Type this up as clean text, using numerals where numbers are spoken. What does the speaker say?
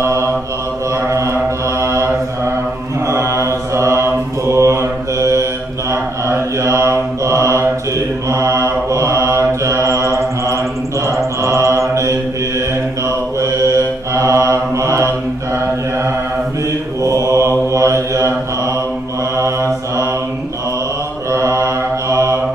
Arahatā sammāsambuddhena ayaṃ pacchimā vācā. Handa dāni bhikkhave āmantayāmi vo vayadhammā saṅkhārā